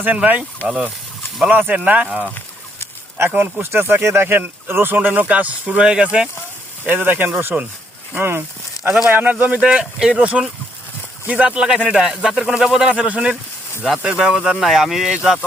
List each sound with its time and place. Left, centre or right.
1.5 s speech: right
3.2 s speech: right; by 6.2 s centre
6.8 s speech: right
9.0 s speech: right
9.6 s speech: centre